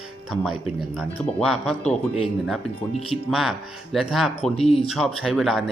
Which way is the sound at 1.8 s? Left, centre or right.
Left.